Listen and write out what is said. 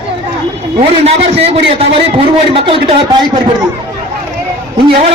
ஒரு நபர் செய்யக்கூடிய தவறு 1 கோடி மக்கள் கிட்ட பாதிப்பு ஏற்படுது. நீங்க எவ்வளவு